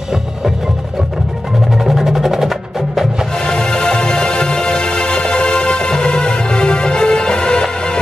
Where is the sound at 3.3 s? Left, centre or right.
Centre.